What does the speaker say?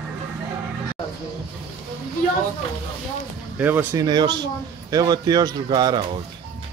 Evo sine još, evo ti još drugara ovdje.